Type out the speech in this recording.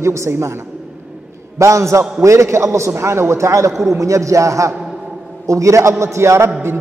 Gusaba Imana, banza wereke Allah subhanahu wa ta'ala ko uri umunyabyaha, ubwire Allah ati: "Ya Rabbi."